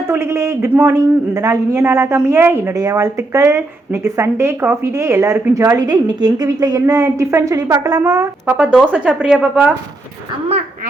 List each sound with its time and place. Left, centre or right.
0.1 s a man's voice: right
1.8 s speech: right
2.7 s speech: right
8.4 s speech: centre